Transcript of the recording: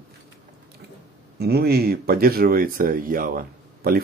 Ну и поддерживается Java.